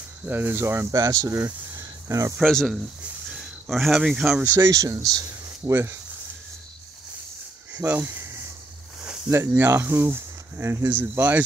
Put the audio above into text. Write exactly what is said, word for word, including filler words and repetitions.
That is our ambassador and our president, are having conversations with, well, Netanyahu and his advisors.